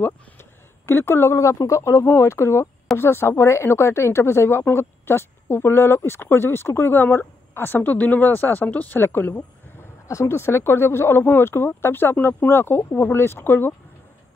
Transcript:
Click কৰাৰ লগে লগে আপোনালোকে অলপ সময় ৱেইট কৰিব। তাৰপিছত চাব পাৰে এনেকুৱা এটা ইণ্টাৰফেচ আহিব। আপোনালোকে জাষ্ট ওপৰলৈ অলপ স্ক্ৰল কৰি যাব। স্ক্ৰল কৰি গৈ আমাৰ আছামটো 2 নম্বৰত আছে, আছামটো ছিলেক্ট কৰি ল'ব। আছামটো ছিলেক্ট কৰি দিয়াৰ পিছত অলপ সময় ৱেইট কৰিব। তাৰপিছত আপোনাৰ পুনৰ আকৌ ওপৰ ফালে স্ক্ৰল কৰিব।